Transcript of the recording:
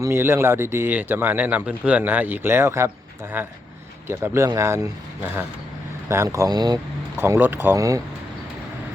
มีเรื่องราวดีๆ จะมาแนะนำเพื่อนๆนะฮะอีกแล้วครับนะฮะเกี่ยวกับเรื่องงานนะฮะ งานของรถของ